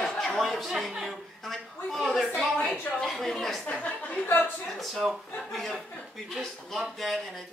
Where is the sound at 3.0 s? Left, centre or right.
Centre.